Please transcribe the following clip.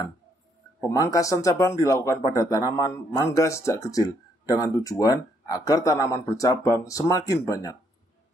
Pemangkasan cabang dilakukan pada tanaman mangga sejak kecil dengan tujuan agar tanaman bercabang semakin banyak.